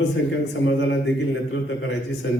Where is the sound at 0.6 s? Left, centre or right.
Left.